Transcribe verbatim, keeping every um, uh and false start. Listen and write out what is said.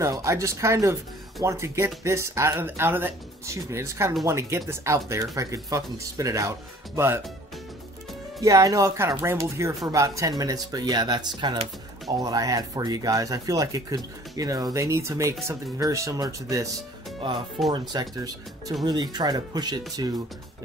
No, I just kind of wanted to get this out of, out of that, excuse me, I just kind of want to get this out there if I could fucking spit it out. But yeah, I know I've kind of rambled here for about ten minutes, but yeah, that's kind of all that I had for you guys. I feel like it could, you know, they need to make something very similar to this uh, for Insectors to really try to push it to,